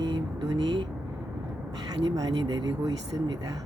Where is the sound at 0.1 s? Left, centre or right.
Right.